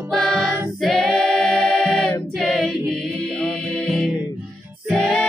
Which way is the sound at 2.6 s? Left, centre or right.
Centre.